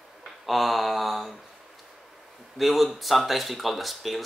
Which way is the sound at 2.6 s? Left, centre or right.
Centre.